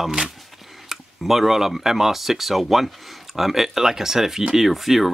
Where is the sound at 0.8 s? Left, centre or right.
Centre.